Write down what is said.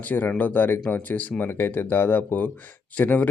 2వ తారీఖున వచ్చేసి మనకైతే దాదాపు జనవరి.